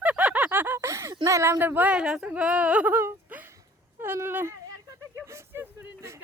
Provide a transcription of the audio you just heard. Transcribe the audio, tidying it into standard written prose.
নাইলে আমাদের বয়স আছে গো। আল্লাহ।